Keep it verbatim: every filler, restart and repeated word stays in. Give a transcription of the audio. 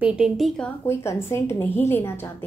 पेटेंटी का कोई कंसेंट नहीं लेना चाहते।